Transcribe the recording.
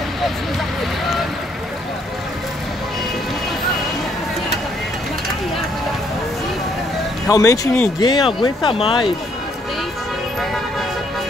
Todos nos apoiando. Uma carreata pacífica. Realmente ninguém aguenta mais.